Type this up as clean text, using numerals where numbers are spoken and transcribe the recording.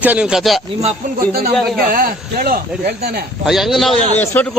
ನಿನ್ ಕತೆ. ನಿಮ್ಮ ಅಪ್ಪನ್ ಗೊತ್ತಾ ನಮ್ಮ ಬಗ್ಗೆ? ಕೇಳು, ಹೇಳ್ತಾನೆ. ಹೆಂಗ ನಾವು ಎಸ್ಪೆಕ್ಟ್.